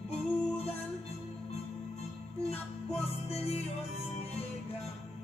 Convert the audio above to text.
Budan na postelji od snijega.